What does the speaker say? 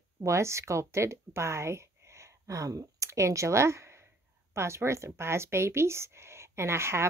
Was sculpted by Angela Bosworth, Bosbabies, and I have